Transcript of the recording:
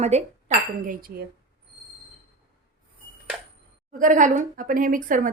मध्ये टाकून घ्यायची आहे. भगर घालून आपण हे मिक्सरमध्ये.